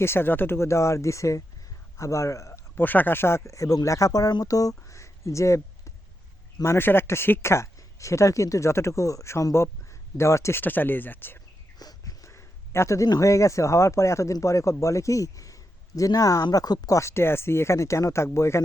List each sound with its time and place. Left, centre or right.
0.0 s a man's voice: left
2.7 s speech: left
10.6 s speech: left
11.8 s a sound: left
13.1 s speech: left